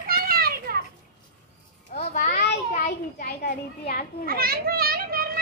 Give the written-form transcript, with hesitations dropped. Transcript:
ओ भाई, चाय की चाय करी थी यार तूने।